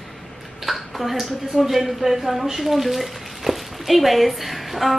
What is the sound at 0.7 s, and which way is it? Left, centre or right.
A woman's voice, centre.